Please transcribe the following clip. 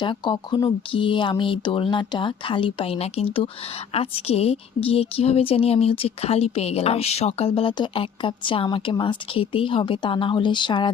কখনো গিয়ে আমি এই দোলনাটা খালি পাই না, কিন্তু আজকে গিয়ে কিভাবে জানি আমি হচ্ছে খালি পেয়ে গেলাম। আর সকালবেলা তো এক কাপ চা আমাকে মাস্ট খেতেই হবে, তা না হলে সারা